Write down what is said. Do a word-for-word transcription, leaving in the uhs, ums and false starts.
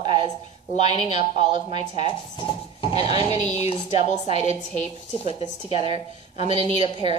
As lining up all of my text, and I'm gonna use double-sided tape to put this together. I'm gonna need a pair of